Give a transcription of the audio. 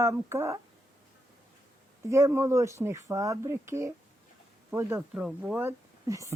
Ямка, дві молочних фабрики, водопровод.